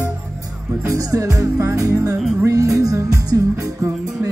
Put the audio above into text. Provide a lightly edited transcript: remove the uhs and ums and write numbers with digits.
But still I find a reason to complain.